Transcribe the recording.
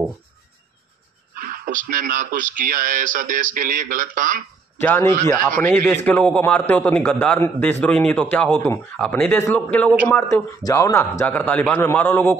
उसने ना कुछ किया है ऐसा देश के लिए गलत काम। क्या नहीं किया? अपने ही देश के लोगों को मारते हो तो नहीं, गद्दार देशद्रोही नहीं तो क्या हो तुम? अपने ही देश लोग के लोगों को मारते हो। जाओ ना, जाकर तालिबान में मारो लोगों को।